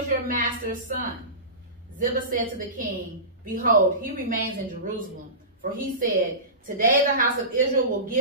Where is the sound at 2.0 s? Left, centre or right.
Right.